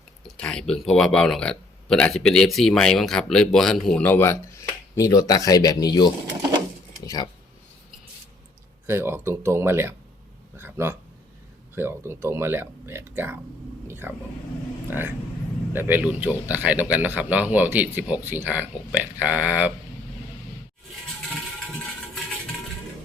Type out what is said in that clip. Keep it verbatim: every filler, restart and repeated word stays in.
ถ่ายเบิ่งเพราะว่าเบาหน่องก็เพิ่นอาจจะเป็น FC ใหม่มั้งครับ เลยบ่ทันหูเนาะว่า มีรถตาไคร่แบบนี้อยู่ นี่ครับ เคยออกตรงๆมาแล้ว นะครับเนาะ เคยออกตรงๆมาแล้วแปดเก้านี่ครับผม นะ ได้ไปลุ้นโชคตาไคร่นำกันนะครับเนาะงวดวันที่ สิบหก สิงหาคมหกแปด ครับ